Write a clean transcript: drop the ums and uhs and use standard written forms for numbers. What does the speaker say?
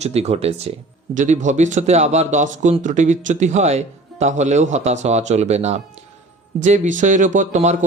ঘটেছে। যদি ভবিষ্যতে আবার 10 গুণ ত্রুটি বিচ্যুতি হয়, তাহলেও হতাশ হওয়া চলবে না। যে বিষয়ের ওপর তোমার